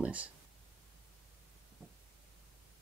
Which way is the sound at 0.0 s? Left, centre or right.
Right.